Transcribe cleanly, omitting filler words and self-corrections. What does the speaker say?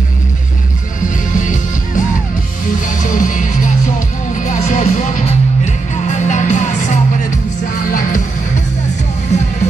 You got your dance, got your move, got your drum. It ain't nothing like my song, but it do sound like one. What's that song you gotta go?